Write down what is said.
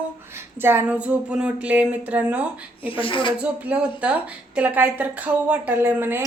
जानू झोपून उठले मित्रांनो. मी पण थोडं झोपलं होतं. तिला काय तर खाऊ वाटलंय म्हणे.